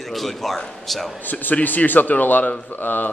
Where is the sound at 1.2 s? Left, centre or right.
Left.